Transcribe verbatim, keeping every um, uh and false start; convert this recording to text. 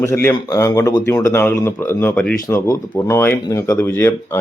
ശല്യം കൊണ്ട് ബുദ്ധിമുട്ടുന്ന ആളുകളൊന്ന് ഒന്ന് പരീക്ഷിച്ച് നോക്കൂ. പൂർണ്ണമായും നിങ്ങൾക്കത് വിജയം.